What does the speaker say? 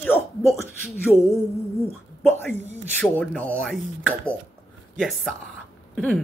Yes, sir.